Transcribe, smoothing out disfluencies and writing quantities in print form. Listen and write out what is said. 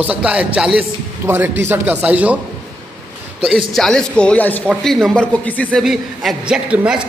सकता है 40 तुम्हारे टी शर्ट का साइज हो, तो इस 40 को या इस 40 नंबर को किसी से भी एग्जैक्ट मैच।